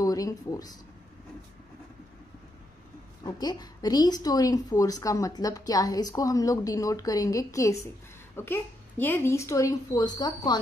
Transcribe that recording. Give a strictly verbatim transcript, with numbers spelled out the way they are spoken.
Force. Okay, restoring force का मतलब क्या है, इसको हम लोग डिनोट करेंगे के से। ओके, ये रीस्टोरिंग फोर्स का।